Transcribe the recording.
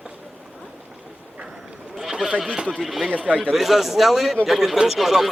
Посадіть тут і виясняйте. Ви засняли, як він перешкоджав?